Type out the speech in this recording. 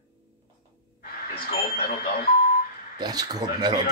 Is gold medal dog? That's gold medal.